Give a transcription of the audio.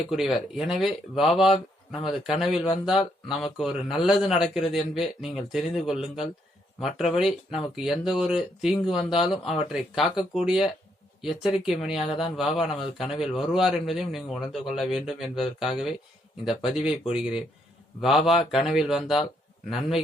கூடியவர். எனவே பாபா நமது கனவில் வந்தால் நமக்கு ஒரு நல்லது நடக்கிறது என்பே நீங்கள் தெரிந்து கொள்ளுங்கள். மற்றபடி நமக்கு எந்த ஒரு தீங்கு வந்தாலும் அவற்றை காக்கக்கூடிய எச்சரிக்கை மணியாக தான் பாபா நமது கனவில் வருவார் என்பதையும் நீங்கள் உணர்ந்து கொள்ள வேண்டும் என்பதற்காகவே இந்த பதிவை போடுகிறேன். பாபா கனவில் வந்தால் நன்மை.